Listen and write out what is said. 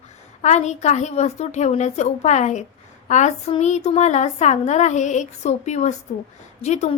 आणि काही वस्तू ठेवण्याचे उपाय आहेत. आज मी तुम्हाला सांगणार आहे एक सोपी वस्तू जी.